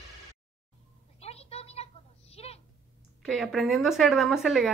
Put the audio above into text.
Ok, aprendiendo a ser damas elegantes.